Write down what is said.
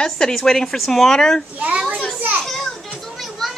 That he's waiting for some water? Yeah, what he said. Two. There's only one.